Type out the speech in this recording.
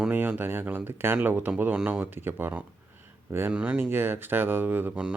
மூணையும் தனியாக கலந்து கேனில் ஊற்றும் போது ஒன்றா ஊற்றிக்க போகிறோம். வேணும்னா நீங்கள் எக்ஸ்ட்ரா ஏதாவது இது பண்ணால்.